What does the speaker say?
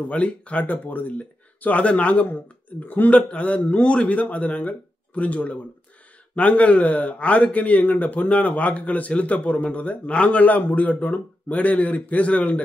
வழி காட்ட போகிறதில்லை. ஸோ அதை நாங்கள் அதாவது 100% அதை நாங்கள் புரிஞ்சு கொள்ள வேண்டும். நாங்கள் ஆருக்கனி எங்கண்ட பொன்னான வாக்குகளை செலுத்த போகிறோம்ன்றதை நாங்கள்லாம் முடிவெட்டணும். மேடையில் ஏறி பேசுகிறவர்கள்.